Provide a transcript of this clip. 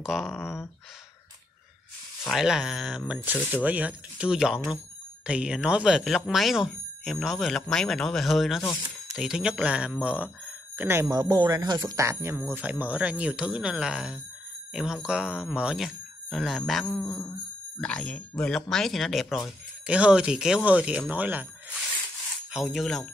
Có phải là mình sửa chữa gì hết, chưa dọn luôn. Thì nói về cái lốc máy thôi, em nói về lốc máy và nói về hơi nó thôi. Thì thứ nhất là mở cái này, mở bô ra nó hơi phức tạp nha mọi người, phải mở ra nhiều thứ nên là em không có mở nha, nên là bán đại vậy. Về lốc máy thì nó đẹp rồi, cái hơi thì kéo hơi thì em nói là hầu như là.